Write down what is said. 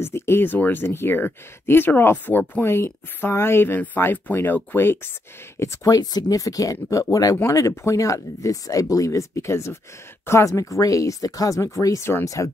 The Azores in here. These are all 4.5 and 5.0 quakes. It's quite significant. But what I wanted to point out, this I believe is because of cosmic rays. The cosmic ray storms have